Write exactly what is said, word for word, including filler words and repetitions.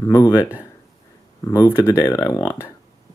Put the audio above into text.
Move it, move to the day that I want.